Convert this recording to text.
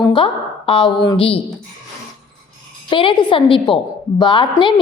ஆவுங்கி. பிறகு சந்திப்போம். பாத் மே.